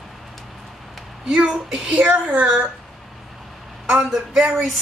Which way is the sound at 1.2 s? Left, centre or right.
Centre.